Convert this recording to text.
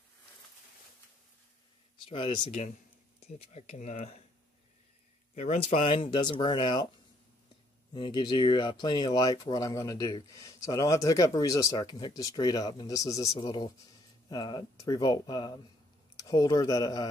Let's try this again. See if I can. It runs fine, it doesn't burn out, and it gives you plenty of light for what I'm going to do. So I don't have to hook up a resistor. I can hook this straight up. And this is just a little 3-volt holder that